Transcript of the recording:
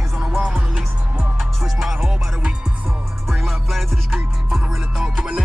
On the wall, Mona Lisa. Switch my whole by the week. Bring my flame to the street. Fuck her in the throat, keep my name.